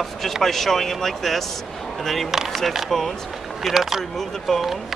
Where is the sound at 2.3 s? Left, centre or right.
Centre.